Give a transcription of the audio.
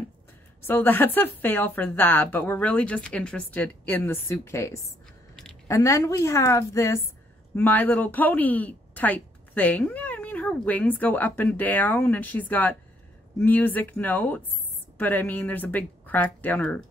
So that's a fail for that, but we're really just interested in the suitcase. And then we have this My Little Pony type thing. I mean, her wings go up and down and she's got music notes, but I mean, there's a big crack down her